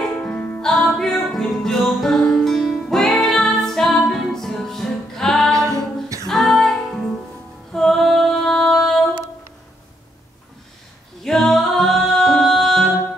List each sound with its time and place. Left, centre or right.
0.0 s music: centre
5.5 s a capella: right
6.2 s music: centre
11.2 s music: centre